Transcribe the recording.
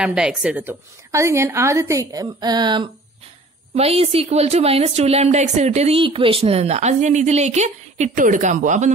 Lambda x എടുത്തു. അത് ഞാൻ ആദ്യത്തെ y is equal to minus 2 lambda x കിട്ടിയത് ഈ ഇക്വേഷനിൽ നിന്ന്. അത് ഞാൻ ഇതിലേക്ക് ഇട്ട് കൊടുക്കാൻ പോകും. അപ്പൊ.